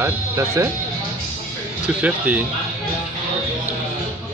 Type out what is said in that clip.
That's it? 250.